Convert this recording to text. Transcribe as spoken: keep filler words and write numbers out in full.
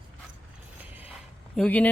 여기는.